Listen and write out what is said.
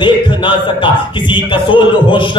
देख ना सका, किसी का सोल होश।